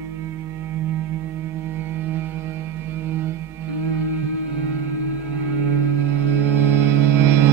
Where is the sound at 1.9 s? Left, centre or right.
Right.